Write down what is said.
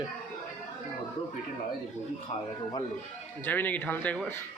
বড্ড পেটে নয় যে প্রচুর খাওয়া গেছে, ওভারলোড। যাবি নাকি ঢালতে একবার?